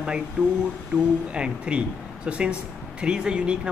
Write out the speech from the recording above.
by 2, 2 and 3. So since 3 is a unique